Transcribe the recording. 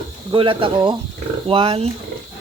Gulat ako. 1,